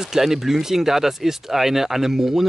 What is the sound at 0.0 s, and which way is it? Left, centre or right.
Speech, centre.